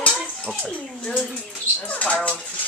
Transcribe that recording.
Okay. Really? A spiral.